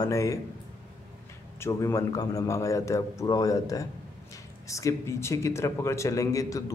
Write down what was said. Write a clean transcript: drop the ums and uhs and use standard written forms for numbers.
है ये, जो भी मनोकामना मांगा जाता है पूरा हो जाता है। इसके पीछे की तरफ अगर चलेंगे तो।